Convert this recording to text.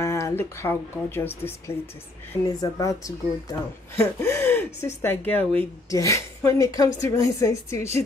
Look how gorgeous this plate is. And it's about to go down. Sister, get away there. When it comes to rice and stew, she